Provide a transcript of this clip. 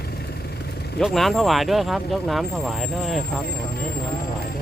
ยกน้ำถวายด้วยครับ ยกน้ำถวายด้วยครับผมยกน้ำถวายด้วย